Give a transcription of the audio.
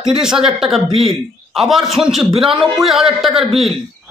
30,000 টাকা বিল, আবার শুনছি 92,000 টাকার বিল।